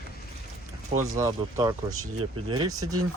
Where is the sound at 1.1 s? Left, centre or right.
Centre.